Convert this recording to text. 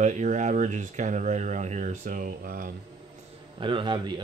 But your average is kind of right around here. So I don't have the